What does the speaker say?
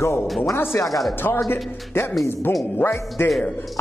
Goal. But when I say I got a target, that means boom, right there.